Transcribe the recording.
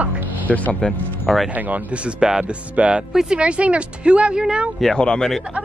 There's something. All right, hang on. This is bad. This is bad. Wait, Stephen, are you saying there's two out here now? Yeah, hold on. I'm going to.